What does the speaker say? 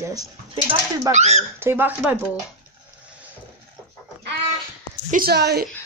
This. Take back to my bowl. Take back to my bowl. Peace out.